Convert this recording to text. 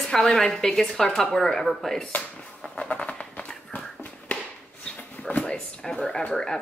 It's probably my biggest ColourPop order I've ever placed. Ever placed, ever, ever, ever.